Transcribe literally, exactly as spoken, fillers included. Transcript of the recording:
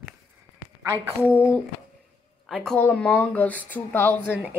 I call I call Among Us two thousand.